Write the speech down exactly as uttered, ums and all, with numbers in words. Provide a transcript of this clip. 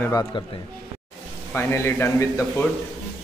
में बात करते हैं। Finally done with the food.